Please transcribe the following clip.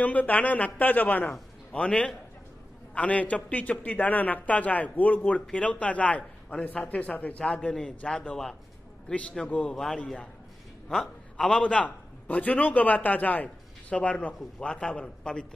અંદર દાણા નાખતા જવાના અને ચપટી ચપટી દાણા નાખતા જાય, ગોળ ગોળ ફેરવતા જાય અને સાથે સાથે જાગને જાદવા કૃષ્ણ ગોવાળિયા, હા, આવા બધા ભજનો ગવાતા જાય. સવારનું આખું વાતાવરણ પવિત્ર.